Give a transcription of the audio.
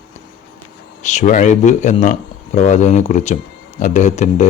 ശുഐബ് എന്ന പ്രവാചകനെക്കുറിച്ചും അദ്ദേഹത്തിന്റെ